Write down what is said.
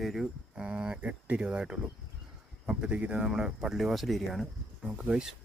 ഒരു 8:20 ആയിട്ടുള്ളൂ. അപ്പോഴത്തേക്ക് ഇത് നമ്മുടെ പള്ളിവാസൽ ഏരിയ ആണ്. നമുക്ക് ഗൈസ്.